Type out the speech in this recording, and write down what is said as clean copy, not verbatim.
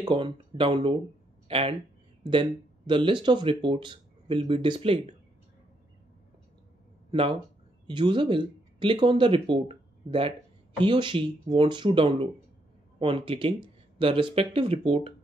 Click on download and then the list of reports will be displayed. Now user will click on the report that he or she wants to download. On clicking, the respective report